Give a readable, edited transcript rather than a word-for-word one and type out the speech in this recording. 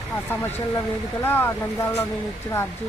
ఆ సమస్యల వేదికలో నంద్యాలలో నేను ఇచ్చిన అర్జీ.